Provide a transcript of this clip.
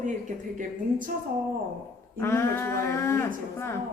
이렇게 되게 뭉쳐서 있는 걸 좋아해요. 무리지어서. 그렇구나.